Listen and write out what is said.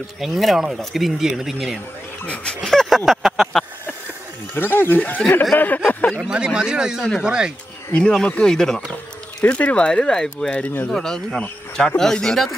എങ്ങനെ വേണോ ഇടാം. ഇത് ഇന്ത്യയാണ്, ഇത് ഇങ്ങനെയാണ്. ഇനി നമുക്ക് ഇതിടണം. ഇത് ഇത്തിരി വലുതായി പോയി അരിഞ്ഞത്. ആണോ? ഇതിന്റെ അകത്ത്.